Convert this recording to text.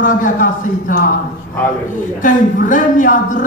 Corabia casei tale. Aleluia. Că-i vremea.